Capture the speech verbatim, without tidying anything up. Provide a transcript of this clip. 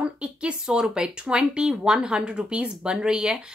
इक्कीस सौ रुपए, twenty one hundred rupees बन रही है।